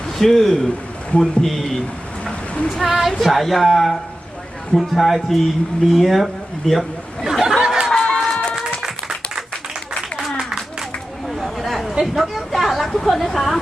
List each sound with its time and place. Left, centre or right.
0.2 s speech: centre
2.8 s speech: centre
7.6 s a sound: centre
7.9 s run: centre
8.8 s music: centre
10.3 s a sound: centre
11.3 s chatter: centre
12.0 s speech: centre